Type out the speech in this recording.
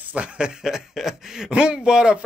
Vambora.